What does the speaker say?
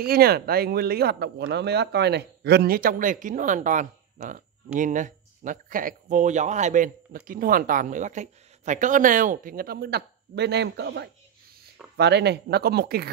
Kỹ nha, đây nguyên lý hoạt động của nó mấy bác coi này, gần như trong đây kín hoàn toàn. Đó, nhìn này, nó khẽ vô gió hai bên, nó kín hoàn toàn mấy bác thấy. Phải cỡ nào thì người ta mới đặt bên em cỡ vậy. Và đây này, nó có một cái.